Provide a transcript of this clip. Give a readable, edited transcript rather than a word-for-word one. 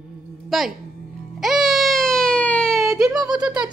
Vai. E di nuovo tutta.